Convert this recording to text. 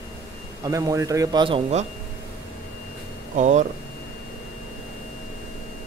अब मैं मॉनिटर के पास आऊँगा और।